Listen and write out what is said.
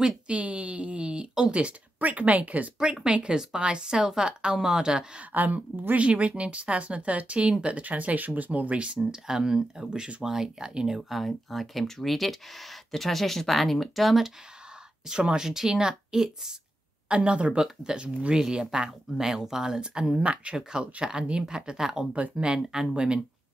With the oldest, Brickmakers by Selva Almada, originally written in 2013, but the translation was more recent, which is why, you know, I came to read it. The translation is by Annie McDermott. It's from Argentina. It's another book that's really about male violence and macho culture and the impact of that on both men and women.